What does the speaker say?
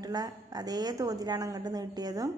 അതേ തോതിലാണ് അങ്ങോട്ട് നീട്ടിയതും.